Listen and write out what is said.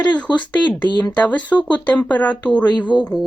Через густий дим та високу температуру й вогонь.